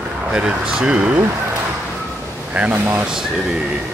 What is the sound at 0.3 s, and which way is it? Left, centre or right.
Speech, centre.